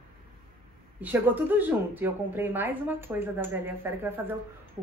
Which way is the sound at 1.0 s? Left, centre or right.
Centre.